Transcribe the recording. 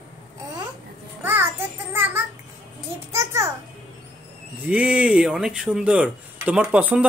জি, অনেক সুন্দর। তোমার পছন্দ?